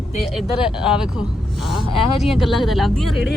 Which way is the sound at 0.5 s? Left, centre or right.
Centre.